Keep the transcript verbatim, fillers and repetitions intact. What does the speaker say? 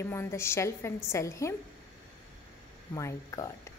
On the shelf and sell him? My God.